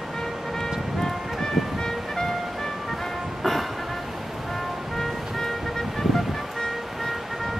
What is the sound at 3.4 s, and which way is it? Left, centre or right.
Music, centre.